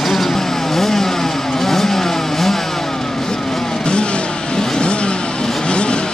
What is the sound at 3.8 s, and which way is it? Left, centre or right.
Vehicle, left.